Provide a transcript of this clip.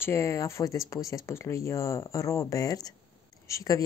Ce a fost de spus, i-a spus lui Robert și că.